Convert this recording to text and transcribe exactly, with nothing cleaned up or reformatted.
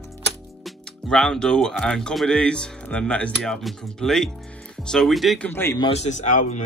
Roundel and Comedies, and then that is the album complete. So we did complete most of this album.